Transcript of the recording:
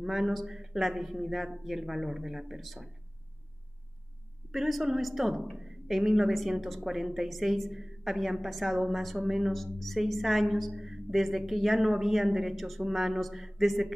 Humanos, la dignidad y el valor de la persona. Pero eso no es todo. En 1946 habían pasado más o menos 6 años desde que ya no habían derechos humanos, desde que